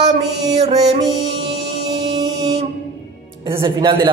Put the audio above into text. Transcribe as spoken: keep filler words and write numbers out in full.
Mi, re, mi. Ese es el final de la